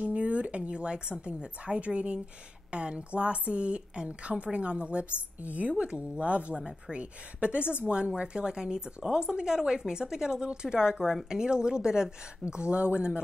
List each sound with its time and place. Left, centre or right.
0.0 s a woman's voice: right
5.4 s a woman's voice: right
5.7 s a woman's voice: right
12.7 s a woman's voice: right